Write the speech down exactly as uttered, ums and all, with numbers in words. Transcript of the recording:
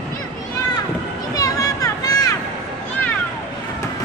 要不要？你别挖宝宝，要。